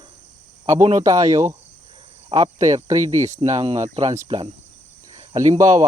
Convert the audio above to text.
Abono tayo after 3 days ng transplant. Halimbawa,